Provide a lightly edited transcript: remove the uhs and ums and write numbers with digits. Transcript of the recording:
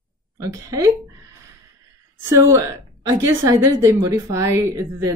Okay? So I guess either they modify the